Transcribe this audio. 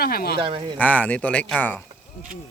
นี่ได้ไหมพี่ นี่ตัวเล็กอ้าว